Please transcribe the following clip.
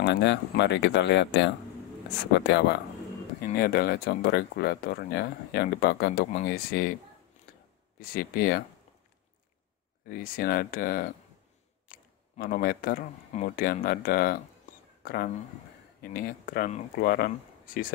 Mari kita lihat ya seperti apa. Ini adalah contoh regulatornya yang dipakai untuk mengisi PCB ya. Di sini ada manometer, kemudian ada keran, ini keran keluaran sisa.